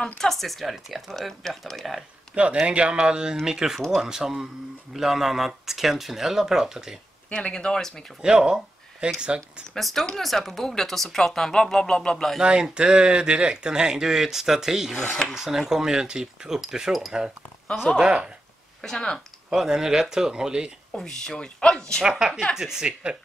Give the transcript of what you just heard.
Fantastisk raritet. Berätta, vad är det här? Ja, det är en gammal mikrofon som bland annat Kent Finell har pratat i. Det är en legendarisk mikrofon. Ja, exakt. Men stod den så här på bordet och så pratade han bla bla bla bla bla? Nej, inte direkt. Den hängde ju i ett stativ. Så den kom ju typ uppifrån här. Aha. Så där. Får jag känna? Ja, den är rätt tung. Håll i. Oj, oj, oj! Inte ser.